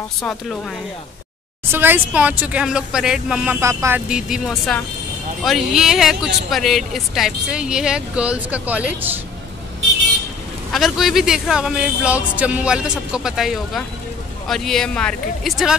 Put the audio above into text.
7 लोग आए हैं। सो गाइस पहुंच चुके हैं हम लोग परेड, मम्मा पापा दीदी मौसा। और ये है कुछ परेड इस टाइप से। ये है गर्ल्स का कॉलेज। अगर कोई भी देख रहा होगा मेरे व्लॉग्स जम्मू वाले तो सबको पता ही होगा। और ये है मार्केट। इस जगह।